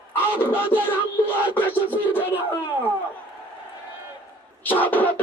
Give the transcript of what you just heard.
আপনাদের আম্মু আর দেশে ফিরবে না।